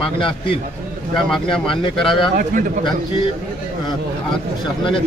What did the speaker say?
मागण्या असतील त्या मागण्या मान्य कराव्या. त्यांची आज शासनाने.